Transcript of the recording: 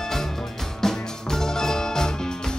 (no speech)